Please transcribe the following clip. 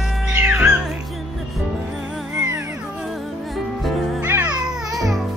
Virgin Mother and child.